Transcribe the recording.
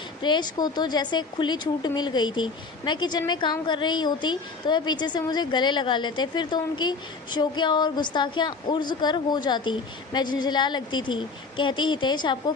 रेश को तो जैसे खुली छूट मिल गई थी। मैं किचन में काम कर रही होती तो वह पीछे से मुझे गले लगा लेते, फिर तो उनकी शौकिया और गुस्ताखियाँ उर्ज कर हो जाती। मैं झुंझला लगती थी, कहती, हितेश आपको।